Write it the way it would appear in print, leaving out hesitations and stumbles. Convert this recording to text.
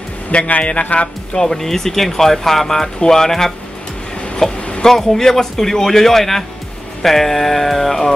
ยังไงนะครับ ก็วันนี้ซีเก้งทอยพามาทัวร์นะครับ ก็คงเรียกว่าสตูดิโอย่อยๆนะ แต่